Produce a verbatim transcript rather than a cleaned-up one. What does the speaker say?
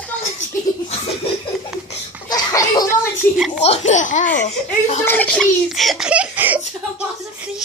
Who stole the cheese? What the hell? Who stole the cheese? Someone.